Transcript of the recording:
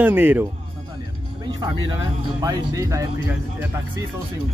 Santaneiro. Santaneiro. É bem de família, né? Meu pai, desde a época, já é taxista, então assim,